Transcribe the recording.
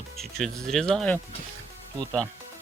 Чуть-чуть зрізаю. Тут.